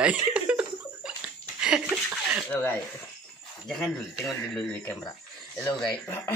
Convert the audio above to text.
Hello guys. Jangan dulu, tengok dulu ini kamera. Hello guys.